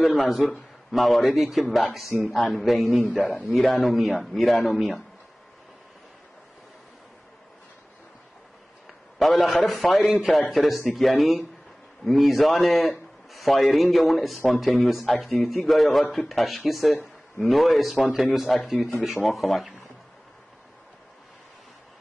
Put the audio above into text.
منظور مواردی که waxing and waning دارن، می‌رن و میان، می‌رن و میان. و بالاخره firing characteristic، یعنی میزان firing اون spontaneous activity، گاهی اوقات تو تشخیص نوع spontaneous activity به شما کمک می‌کنه.